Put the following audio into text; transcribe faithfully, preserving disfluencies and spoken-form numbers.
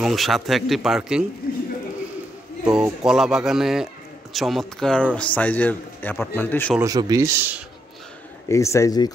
এবং সাথে একটি পার্কিং। তো কলাবাগানে চমৎকার সাইজের অ্যাপার্টমেন্টটি ষোলোশো বিশ, এই সাইজেই।